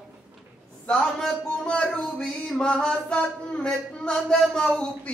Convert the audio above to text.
සම කුමරු වී මහසත් මෙත් නඳ මව්පිය.